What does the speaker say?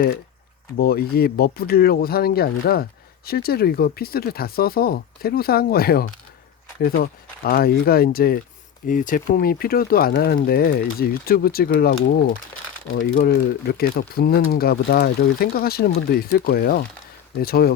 뭐 이게 멋 부리려고 사는 게 아니라 실제로 이거 피스를 다 써서 새로 산 거예요. 그래서 아, 얘가 이제 이 제품이 필요도 안 하는데 이제 유튜브 찍으려고 이거를 이렇게 해서 붙는가 보다 이렇게 생각하시는 분도 있을 거예요. 네, 저.